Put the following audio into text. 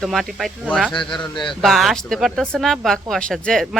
মাটি পাইতেছে না বা আসতে পারতেছে না বা কুয়াশা যে।